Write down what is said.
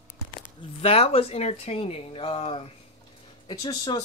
That was entertaining. It just shows